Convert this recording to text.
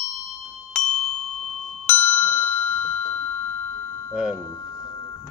And.